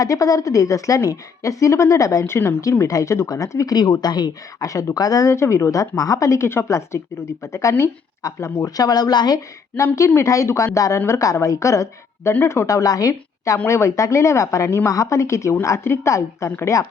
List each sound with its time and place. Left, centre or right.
0.0 s a woman's voice: left
2.2 s speech: left
2.8 s a woman's voice: left
3.8 s speech: left
4.6 s a woman's voice: left
5.3 s a woman's voice: left
8.6 s speech: left
9.7 s a woman's voice: left
12.3 s a woman's voice: left
13.7 s a woman's voice: left